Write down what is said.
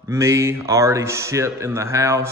Me already shipped in the house.